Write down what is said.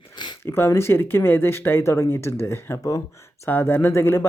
ഇപ്പോൾ അവന് ശരിക്കും വേദ ഇഷ്ടമായി തുടങ്ങിയിട്ടുണ്ട്. അപ്പോൾ സാധാരണ എന്തെങ്കിലും.